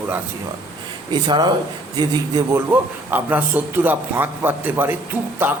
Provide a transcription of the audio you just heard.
রাশি হন। এছাড়াও যে দিক দিয়ে বলবো, আপনার শত্রুরা ফাঁদ পাততে পারে, তুকতাক।